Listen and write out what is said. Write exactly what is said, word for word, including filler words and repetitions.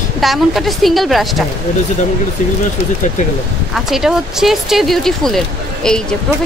Diamond কাটের single ব্রাশটা। এটা হচ্ছে ডায়মন্ড কাটের সিঙ্গেল ব্রাশ, হচ্ছে চারটে কালার। আচ্ছা, এটা হচ্ছে স্টে বিউটিফুলের, এই যে।